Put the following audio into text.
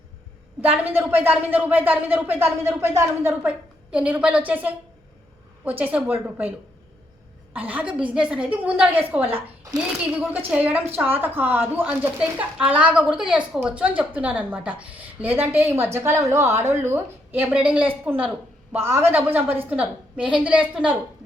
దాని మీద రూపాయి, దాని మీద రూపాయి, దాని మీద రూపాయి, దాని మీద రూపాయి, దాని మీద రూపాయి, ఎన్ని రూపాయలు వచ్చేసాయి? వచ్చేసాయి బోల్డ్ రూపాయలు. అలాగే బిజినెస్ అనేది ముందడుగేసుకోవాలా. మీకు ఇవి కూడా చేయడం చేత కాదు అని చెప్తే ఇంకా అలాగ కూడా చేసుకోవచ్చు అని చెప్తున్నాను అనమాట. లేదంటే ఈ మధ్యకాలంలో ఆడోళ్ళు ఎంబ్రాయిడింగ్లు వేసుకున్నారు, బాగా డబ్బులు సంపాదిస్తున్నారు, మెహందీలు వేస్తున్నారు.